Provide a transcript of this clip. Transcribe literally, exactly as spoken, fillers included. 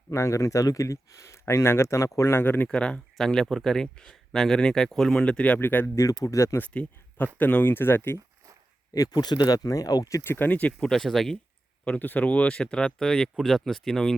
नांगरणी चालू केली आणि नांगरताना खोल नांगरणी करा चांगल्या प्रकारे. नांगरणी काय खोल म्हणलं तरी आपली काय दीड फूट जात नसते, फक्त नऊ इंच जाते, एक फूटसुद्धा जात नाही. अवचित ठिकाणीच एक फूट अशा जागी, परंतु सर्व क्षेत्रात एक फूट जात नसते, नऊ इंच.